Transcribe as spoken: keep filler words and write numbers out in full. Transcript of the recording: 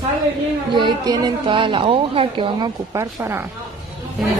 Y ahí tienen toda la hoja que van a ocupar para